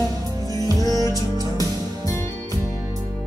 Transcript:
The edge of town.